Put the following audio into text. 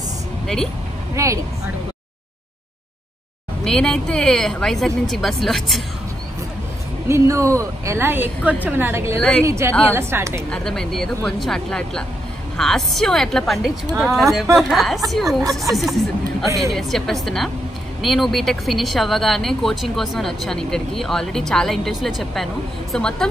Ready? Ready. నేనైతే వైజాగ్ నుంచి బస్సులో వచ్చా. నిన్ను ఎలా ఎక్కొచ్చామని అడగలేదు, నీ జర్నీ ఎలా స్టార్ట్ అయింది? అర్థమైంది, ఏదో కొంచెం అట్లా అట్లా హాస్యం ఎట్లా పండించుకుంటే హాస్యం. Okay, anyways చెప్పేస్తున్నా. నేను బీటెక్ ఫినిష్ అవ్వగానే కోచింగ్ కోసం అని వచ్చాను ఇక్కడికి. ఆల్రెడీ చాలా ఇంట్రెస్ట్లో చెప్పాను. సో మొత్తం.